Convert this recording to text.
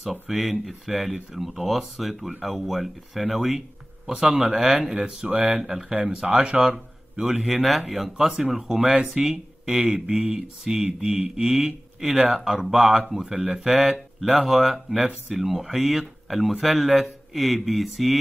الصفين الثالث المتوسط والأول الثانوي. وصلنا الآن إلى السؤال 15، بيقول هنا ينقسم الخماسي A B C D E إلى 4 مثلثات لها نفس المحيط. المثلث ABC.